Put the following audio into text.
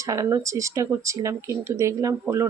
ছাড়ানোর চেষ্টা করছিলাম, কিন্তু দেখলাম হলো।